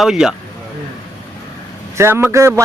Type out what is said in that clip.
ആവില്ല. പക്ഷെ നമുക്ക്.